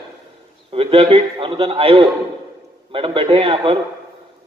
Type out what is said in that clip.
विद्यापीठ अनुदान आयोग, मैडम बैठे हैं यहाँ पर।